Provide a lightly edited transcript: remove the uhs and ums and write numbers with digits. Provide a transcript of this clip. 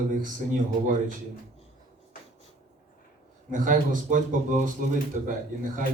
Синів, говорячи: "Нехай Господь поблагословить тебе, і нехай